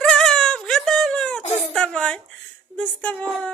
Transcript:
Ура! Вгадала! Доставай! Доставай!